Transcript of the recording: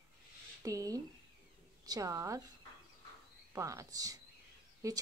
3 4 5, ये।